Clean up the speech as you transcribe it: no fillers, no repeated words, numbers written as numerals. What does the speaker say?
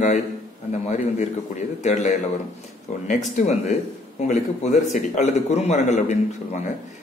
அந்த மாதிரி வந்து இருக்கக்கூடியது தேர்ட் லேயர்ல வரும். ஸோ நெக்ஸ்ட் வந்து உங்களுக்கு புதர் செடி அல்லது குறுமரங்கள் அப்படின்னு சொல்லுவாங்க.